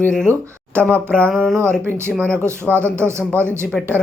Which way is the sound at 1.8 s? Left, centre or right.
Right.